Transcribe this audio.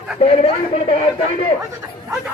پهلوان گلبهار چانڊيو.